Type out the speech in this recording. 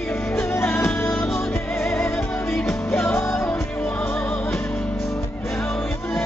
That I will never be your only one. Now you've